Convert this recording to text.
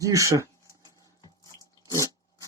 Твердіше.